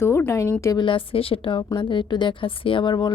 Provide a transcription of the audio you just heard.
Dining table আছে, সেটাও আপনাদের একটু দেখাচ্ছি। আবার।